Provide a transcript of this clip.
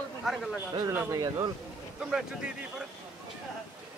তোমরা একটু দিয়ে দিয়ে পরে।